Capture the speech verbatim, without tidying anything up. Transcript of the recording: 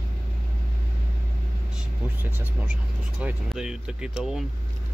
Чи пустять, зараз може. Пускають. Дають такий талон.